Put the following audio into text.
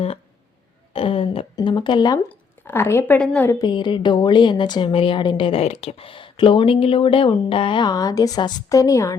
നമുക്കെല്ലാം അറിയപ്പെടുന്ന ഒരു പേര് ഡോളി എന്ന ചെമ്മരിയാടിന്റേതായിരിക്കും. ക്ലോണിങ്ങിലൂടെ ഉണ്ടായ ആദ്യ സസ്തനിയാണ്.